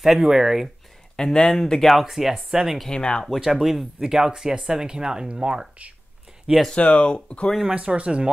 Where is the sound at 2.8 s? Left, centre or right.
Left.